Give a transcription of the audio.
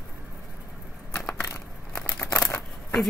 If